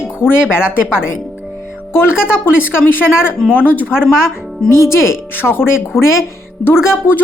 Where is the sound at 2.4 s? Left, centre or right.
Left.